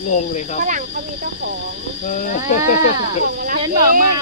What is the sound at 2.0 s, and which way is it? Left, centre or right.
Speech, left.